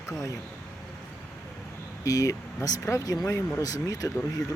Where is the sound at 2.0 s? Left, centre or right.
Left.